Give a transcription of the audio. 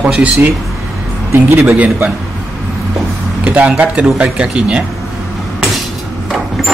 Posisi tinggi di bagian depan. Kita angkat kedua kaki-kakinya.